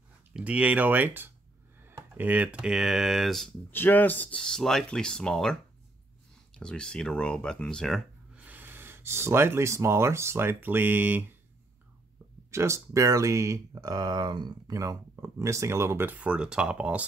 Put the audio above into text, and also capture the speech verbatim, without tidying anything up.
D eight oh eight. It is just slightly smaller, as we see the row of buttons here. Slightly smaller, slightly, just barely, um, you know, missing a little bit for the top also.